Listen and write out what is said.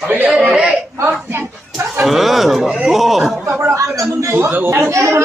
ఓ.